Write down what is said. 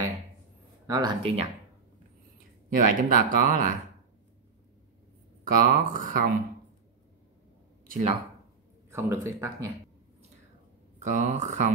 Đây, nó là hình chữ nhật. Như vậy chúng ta có là có không, xin lỗi, không được viết tắt nha, có không.